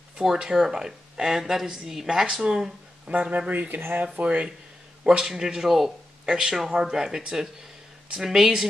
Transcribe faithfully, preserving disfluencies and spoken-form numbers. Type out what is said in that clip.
four terabyte, and that is the maximum amount of memory you can have for a Western Digital external hard drive. It's a it's an amazing.